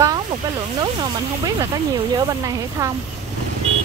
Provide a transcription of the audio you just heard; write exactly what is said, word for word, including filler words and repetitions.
Có một cái lượng nước mà mình không biết là có nhiều như ở bên này hay không.